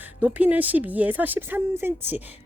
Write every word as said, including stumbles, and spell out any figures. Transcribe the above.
높이는 십이에서 십삼 센티미터.